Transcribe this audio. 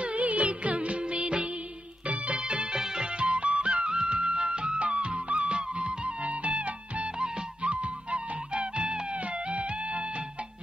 కమ్మిని.